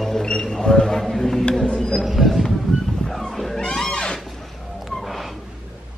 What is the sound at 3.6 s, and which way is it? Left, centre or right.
Music, left.